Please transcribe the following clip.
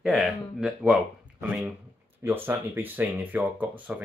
Yeah, well, I mean, you'll certainly be seen if you've got something.